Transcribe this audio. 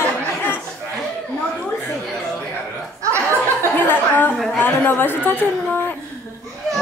No dulce. He's like, oh, I don't know if I should touch it or not.